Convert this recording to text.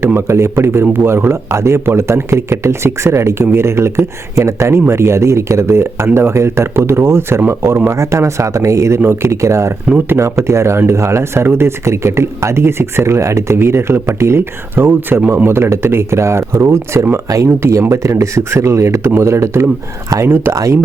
மக்கள் எப்படி விரும்புவார்களோ அதே போலத்தான் கிரிக்கெட்டில் சிக்ஸர் அடிக்கும் வீரர்களுக்கு என தனி மரியாதை இருக்கிறது. அந்த வகையில் தற்போது ரோஹித் சர்மா ஒரு மகத்தான சாதனையை எதிர்நோக்கி இருக்கிறார். 146 ஆண்டுகால சர்வதேச கிரிக்கெட்டில் அதிக சிக்சர்கள் அடித்த வீரர்கள் பட்டியலில் ரோஹித் சர்மா முதலிடத்தில் இருக்கிறார். ரோஹித் சர்மா 582 சிக்சர்கள் எடுத்து முதலிடத்திலும் 550.